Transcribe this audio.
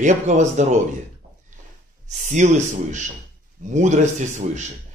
Крепкого здоровья, силы свыше, мудрости свыше.